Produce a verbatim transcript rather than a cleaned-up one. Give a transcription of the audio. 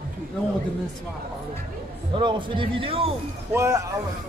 Non, demain soir. Alors, on fait des vidéos. Ouais.